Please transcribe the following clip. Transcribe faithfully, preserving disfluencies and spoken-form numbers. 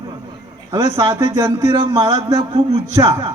હવે સાથે જયંતિરામ મહારાજને ખૂબ ઉત્સાહ.